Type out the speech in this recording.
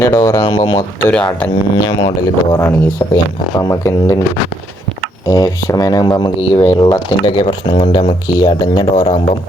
ഡോറാകുമ്പോൾ മൊത്തം ഒരു അടഞ്ഞ മോഡൽ ഡോറാണ് ഗൈസ്. അപ്പോൾ നമുക്ക് എന്തുണ്ട്, ഫിഷർമാനാകുമ്പോൾ നമുക്ക് ഈ വെള്ളത്തിന്റെ ഒക്കെ പ്രശ്നം കൊണ്ട് നമുക്ക് ഈ അടഞ്ഞ ഡോറാകുമ്പം.